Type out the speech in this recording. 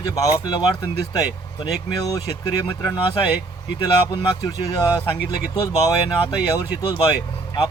भाव आपल्याला वाढताना दिसत आहे, पण एकमेव शेतकरी मित्रांनो असा आहे की त्याला आपण मागच्या वर्षी सांगितलं की तोच भाव आहे ना, आता यावर्षी तोच भाव आहे.